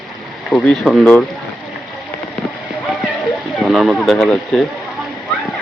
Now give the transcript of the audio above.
খুবই সুন্দর ঝর্ণার মতো দেখা যাচ্ছে।